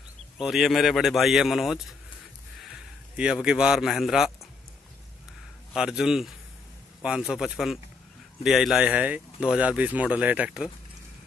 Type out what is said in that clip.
और ये मेरे बड़े भाई है मनोज, ये अब की बार महिंद्रा अर्जुन 555 DI लाए है, 2020 मॉडल है ट्रैक्टर।